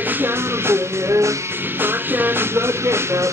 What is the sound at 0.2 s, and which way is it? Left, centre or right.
Music, right.